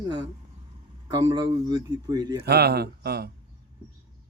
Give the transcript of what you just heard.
ना कमला उभती पहिली. हा हा हा.